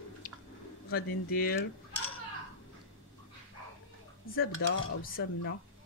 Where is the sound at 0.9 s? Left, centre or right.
Left.